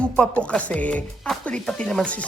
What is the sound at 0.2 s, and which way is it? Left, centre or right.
Speech, left.